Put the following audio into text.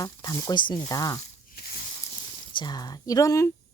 담고 있습니다. 자, 이런